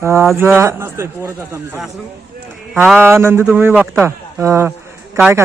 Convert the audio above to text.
आज हा नंदी तुम्ही बघता, काय.